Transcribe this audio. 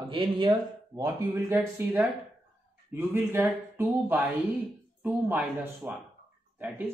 Again here what you will get, see that you will get 2 by 2 minus 1, that is.